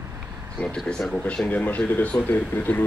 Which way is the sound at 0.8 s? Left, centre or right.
Centre.